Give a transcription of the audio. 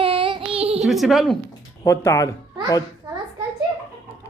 انت بتسيبها له؟ خد تعالى خد. خلاص كلتي.